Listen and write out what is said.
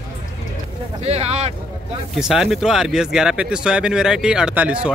किसान मित्रों, RBS 1135 soybean variety 4800।